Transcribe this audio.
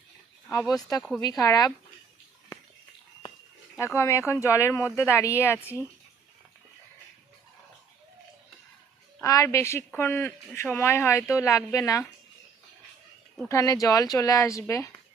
অবস্থা খুবই খারাপ। দেখো আমি এখন জলের মধ্যে দাঁড়িয়ে আছি। আর বেশিক্ষণ সময় হয়তো লাগবে না, উঠানে জল চলে আসবে।